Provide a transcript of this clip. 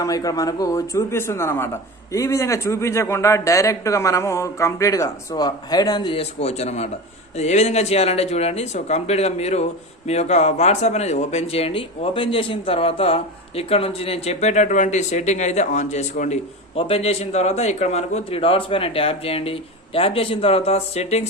ఇక్కడ మనకు చూపిస్తుంది అనమాట. ఈ విధంగా చూపించకుండా డైరెక్ట్గా మనము కంప్లీట్గా సో హైడ్ అనేది చేసుకోవచ్చు అనమాట. అది ఏ విధంగా చేయాలంటే చూడండి. సో కంప్లీట్గా మీరు మీ యొక్క వాట్సాప్ అనేది ఓపెన్ చేయండి. ఓపెన్ చేసిన తర్వాత ఇక్కడ నుంచి నేను చెప్పేటటువంటి సెట్టింగ్ అయితే ఆన్ చేసుకోండి. ఓపెన్ చేసిన తర్వాత ఇక్కడ మనకు 3 డాట్స్ పైన ట్యాప్ చేయండి. ట్యాప్ చేసిన తర్వాత సెట్టింగ్స్.